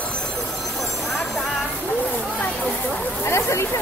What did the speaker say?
Adesso lì.